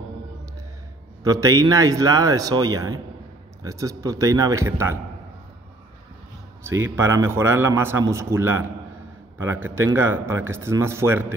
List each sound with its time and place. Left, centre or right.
1.2 s a man's voice: centre
6.6 s a man's voice: centre